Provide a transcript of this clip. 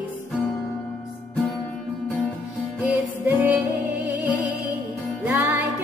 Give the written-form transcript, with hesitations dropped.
Each day like